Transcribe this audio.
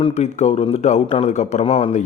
breath Kaur வந்துட்டு out ஆனதுக்கப்புறமா வந்த